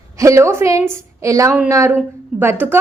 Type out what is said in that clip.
Hello friends, ఎలా ఉన్నారు? బతుకమ్మ.